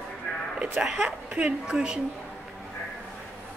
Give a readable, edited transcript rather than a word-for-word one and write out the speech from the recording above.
It's a hat pin cushion.